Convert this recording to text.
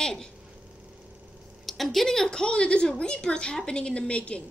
I'm getting a call that there's a rebirth happening in the making.